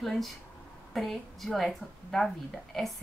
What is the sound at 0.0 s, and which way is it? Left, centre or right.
A woman's voice, centre.